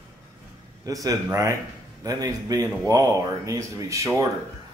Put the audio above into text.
This isn't right. That needs to be in the wall, or it needs to be shorter.